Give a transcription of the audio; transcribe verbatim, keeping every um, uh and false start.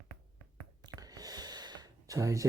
자, 이제.